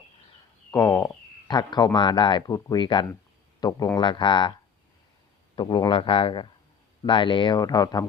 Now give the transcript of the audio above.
ก็ทักเข้ามาได้พูดคุยกัน ตกลงราคา ตกลงราคา ได้แล้วเราทำ